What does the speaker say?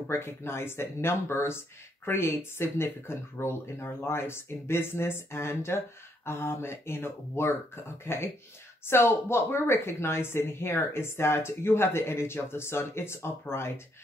Recognize that numbers create significant role in our lives, in business and in work, okay? So what we're recognizing here is that you have the energy of the sun. It's upright.